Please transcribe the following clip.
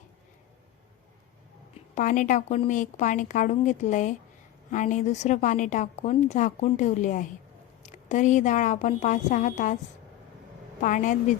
पाणी टाकून मी एक पाणी काढून घेतलं आहे आणि दुसरं पाणी टाकून झाकून ठेवले आहे. तर ही डाळ आपण 5-6 तास पाण्यात.